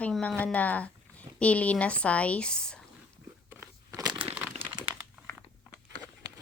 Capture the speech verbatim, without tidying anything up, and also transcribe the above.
Aking mga napili na size.